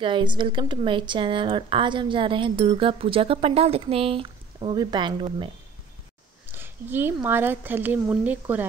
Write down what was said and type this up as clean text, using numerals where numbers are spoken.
Guys, welcome to my channel. और आज हम जा रहे हैं दुर्गा पूजा का पंडाल देखने, वो भी बैंगलोर में। ये मारथल्ली मुन्नेकोरा।